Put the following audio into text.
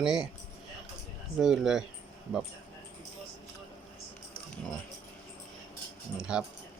นี้ ลื่นเลยแบบ ครับ